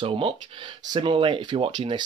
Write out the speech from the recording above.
So much. Similarly, if you're watching this